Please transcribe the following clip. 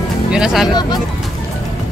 Yun ang sabi ko.